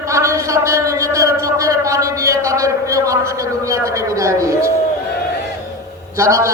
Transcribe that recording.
পানির সাথে নিজেদের চোখের পানি দিয়ে তাদের প্রিয় মানুষকে দুনিয়া থেকে বিদায় দিয়েছে। জানা।